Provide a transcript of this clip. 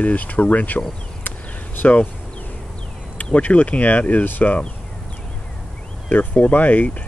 It is torrential. So what you're looking at is they're 4x8.